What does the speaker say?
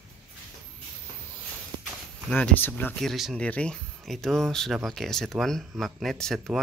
Nah, di sebelah kiri sendiri itu sudah pakai Z1 magnet Z1.